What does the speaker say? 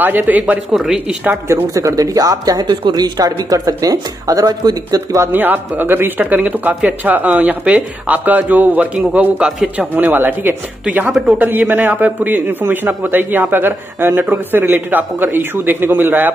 आ जाए तो एक बार इसको रीस्टार्ट जरूर से कर दें, ठीक है। आप चाहें तो इसको रीस्टार्ट भी कर सकते हैं, अदरवाइज कोई दिक्कत की बात नहीं है। आप अगर रीस्टार्ट करेंगे तो काफी अच्छा यहाँ पे आपका जो वर्किंग होगा वो काफी अच्छा होने वाला है, ठीक है। तो यहाँ पे टोटल ये मैंने यहाँ पे पूरी इन्फॉर्मेशन आपको बताई कि यहाँ पे अगर नेटवर्क से रिलेटेड आपको अगर इशू देखने को मिल रहा है,